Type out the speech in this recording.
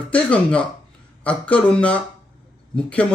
ప్రత్యేకంగా అక్కడున్న ముఖ్యమంత్రి.